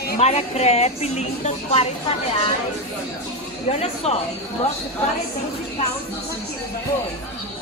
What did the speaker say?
Malha crepe, linda, R$ 40. E olha só, nosso paredão de calças aqui, meus amores.